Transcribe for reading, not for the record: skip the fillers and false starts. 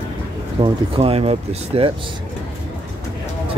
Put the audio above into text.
Going to climb up the steps.